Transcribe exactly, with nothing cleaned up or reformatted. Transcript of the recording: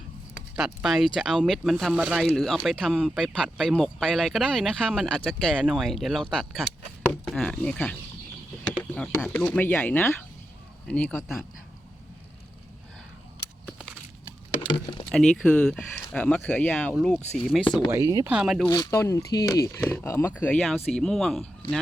ตัดไปจะเอาเม็ดมันทำอะไรหรือเอาไปทำไปผัดไปหมกไปอะไรก็ได้นะคะ มันอาจจะแก่หน่อย เดี๋ยวเราตัดค่ะ อ่านี่ค่ะ เราตัดลูกไม่ใหญ่นะ อันนี้ก็ตัด อันนี้คือมะเขือยาวลูกสีไม่สวย นี่พามาดูต้นที่มะเขือยาวสีม่วงนะ